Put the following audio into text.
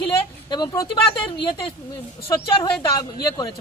এবং প্রতিবাদের ইয়েতে সোচ্চার হয়ে ইয়ে করেছে।